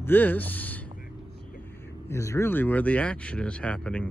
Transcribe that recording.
This is really where the action is happening.